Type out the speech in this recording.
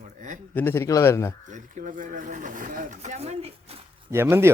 ഇതിന്റെ ശരിക്കുള്ള പേരെന്നാ? ജമന്തിയോ?